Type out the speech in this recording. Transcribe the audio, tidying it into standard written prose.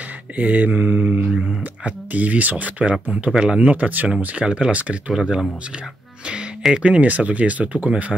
attivi software appunto per la notazione musicale, per la scrittura della musica. E quindi mi è stato chiesto: tu come fai?